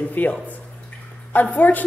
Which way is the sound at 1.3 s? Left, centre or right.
Left.